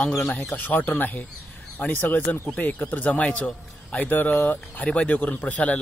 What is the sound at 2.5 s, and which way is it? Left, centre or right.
A man's voice, left.